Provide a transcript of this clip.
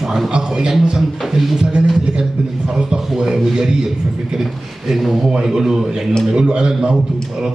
عن أقوى، يعني مثلا المساجلات اللي كانت بين الفرزدق وجرير في فكرة انه هو يقول له، يعني لما يقول له أنا الموت.